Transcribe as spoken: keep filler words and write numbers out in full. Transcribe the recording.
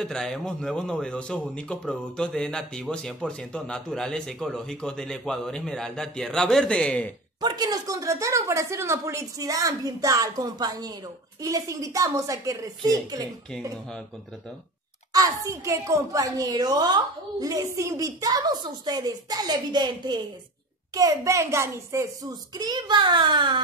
Traemos nuevos, novedosos, únicos productos de nativos cien por ciento naturales, ecológicos del Ecuador, Esmeralda, Tierra Verde. Porque nos contrataron para hacer una publicidad ambiental, compañero. Y les invitamos a que reciclen. ¿Quién, quién, quién nos ha contratado? Así que, compañero, les invitamos a ustedes, televidentes, que vengan y se suscriban.